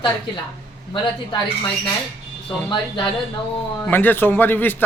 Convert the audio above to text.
तारखेला, मला ती तारीख माहित नाही, सोमवारी झालं 9. म्हणजे सोमवारी 20.